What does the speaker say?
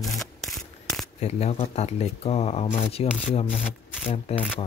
นะครับ เสร็จแล้วก็ตัดเหล็กก็เอามาเชื่อมนะครับ แต้มก่อน